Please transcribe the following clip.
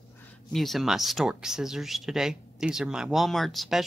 I'm using my Stork scissors today. These are my Walmart special.